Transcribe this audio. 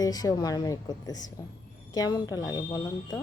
এসেও মারামারি করতেছিল। কেমনটা লাগে বলেন তো?